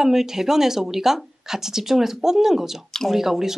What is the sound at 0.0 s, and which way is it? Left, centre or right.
Speech, centre.